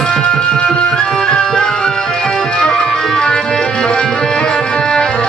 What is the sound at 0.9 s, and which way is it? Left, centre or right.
Music, centre.